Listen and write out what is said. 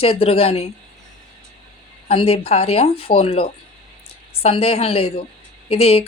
చేద్దురుగాని అంది భార్య ఫోన్లో. సందేహం లేదు. ఇది.